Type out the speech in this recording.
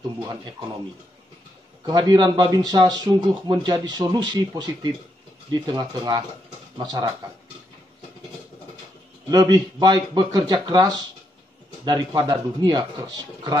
Pertumbuhan ekonomi. Kehadiran Babinsa sungguh menjadi solusi positif di tengah-tengah masyarakat. Lebih baik bekerja keras daripada dunia keras.